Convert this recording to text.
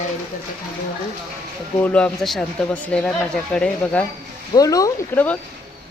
तयारी करते हळूहळू. गोलू आमचा शांत बसलेला आहे माझ्याकडे. बघा गोलू, इकडं बघ.